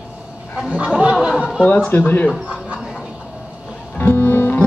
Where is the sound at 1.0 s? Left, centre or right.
Centre.